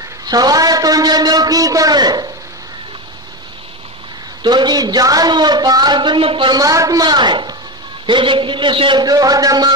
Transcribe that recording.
سواءِ تنهنجي ٻيو ڪي ڪونهي. تنهنجي جان اهو پار برهم پرماتما آهي. هي جيڪي ڏسين پيو هڏ.